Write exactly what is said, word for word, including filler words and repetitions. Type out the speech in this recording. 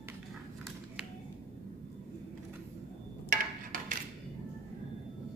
(no speech)